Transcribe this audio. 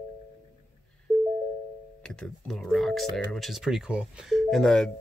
Get the little rocks there, which is pretty cool. And the